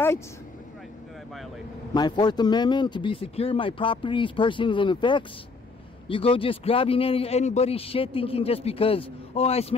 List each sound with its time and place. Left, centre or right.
2.0 s a man's voice: centre